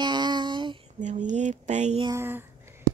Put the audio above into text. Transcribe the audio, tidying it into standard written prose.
너무 예뻐요.